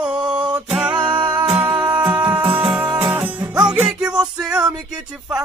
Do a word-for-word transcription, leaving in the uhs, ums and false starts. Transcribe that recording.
Encontrar alguém que você ame, que te faça.